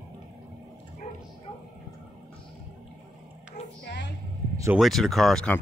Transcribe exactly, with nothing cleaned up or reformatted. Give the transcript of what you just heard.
So wait till the cars come.